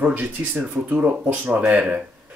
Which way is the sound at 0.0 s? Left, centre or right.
Right.